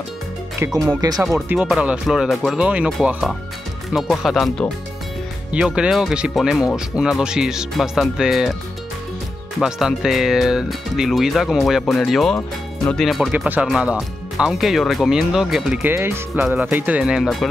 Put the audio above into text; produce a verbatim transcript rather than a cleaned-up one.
Que como que es abortivo para las flores, ¿de acuerdo? Y no cuaja, no cuaja tanto. Yo creo que si ponemos una dosis bastante, bastante diluida, como voy a poner yo, no tiene por qué pasar nada. Aunque yo recomiendo que apliquéis la del aceite de neem, ¿de acuerdo?